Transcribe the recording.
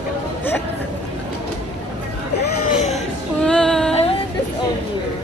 Wow. I wanna disown you.